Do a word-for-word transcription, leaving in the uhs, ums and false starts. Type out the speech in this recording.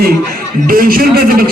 दोनशे रुपयाचं.